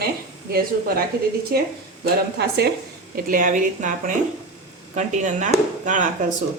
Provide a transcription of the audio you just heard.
Gas ઉપર રાખી દીધી છે, ગરમ થશે એટલે આવી રીતના આપણે કન્ટેનરના કાણા કરશું.